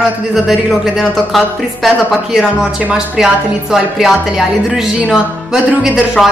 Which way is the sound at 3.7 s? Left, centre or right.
Centre.